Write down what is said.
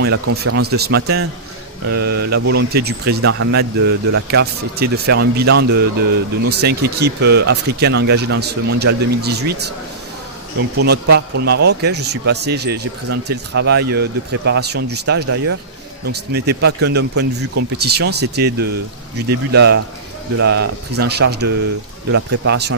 Et la conférence de ce matin, la volonté du président Hamad de la CAF était de faire un bilan de nos cinq équipes africaines engagées dans ce mondial 2018. Donc pour notre part, pour le Maroc, hein, je suis passé, j'ai présenté le travail de préparation du stage d'ailleurs. Donc ce n'était pas qu'un d'un point de vue compétition, c'était du début de la prise en charge de la préparation.